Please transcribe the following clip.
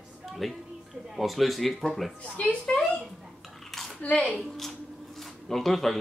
Lee. Whilst Lucy eats properly. Excuse me? Lee. I'm going to say.